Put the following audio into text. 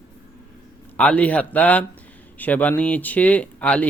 আলিহাতা সেবা নিয়েছে। আলী।